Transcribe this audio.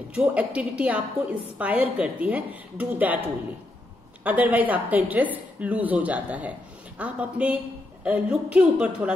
जो एक्टिविटी आपको इंस्पायर करती है, do that only, otherwise आपका इंटरेस्ट लूज हो जाता है। आप अपने लुक के ऊपर थोड़ा